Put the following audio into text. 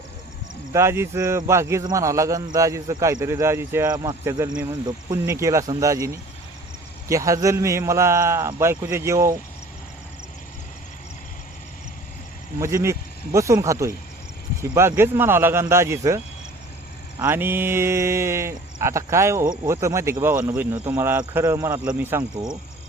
दाजीचं भाग्यच म्हणावं लागन, दाजीचं काहीतरी दाजीच्या मागच्या जन्मी म्हणतो पुण्य केलं असं दाजीनी की हा जन्मी मला बायकोच्या जीवावर म्हणजे मी बसून खातोय, ही भाग्यच म्हणावं लागन दाजीचं. आणि आता काय होतं माहिती आहे का भावांनो बहिणींनो, तुम्हाला खरं मनातलं मी सांगतो.